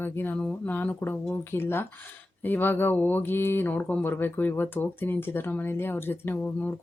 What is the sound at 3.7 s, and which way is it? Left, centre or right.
Speech, left.